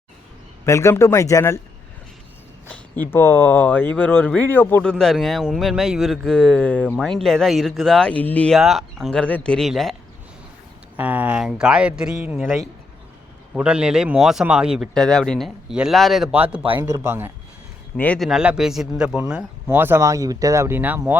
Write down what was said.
Welcome to my channel. இப்போது இவர் ஒரு வீடியோ போட்டிருந்தாருங்க. உண்மையிலுமே இவருக்கு மைண்டில் எதாவது இருக்குதா இல்லையா அங்கிறதே தெரியல. காயத்ரி நிலை உடல்நிலை மோசமாகி விட்டது அப்படின்னு எல்லாரும் இதை பார்த்து பயந்துருப்பாங்க. நேற்று நல்லா பேசிகிட்டு இருந்த பொண்ணு மோசமாகி விட்டது அப்படின்னா.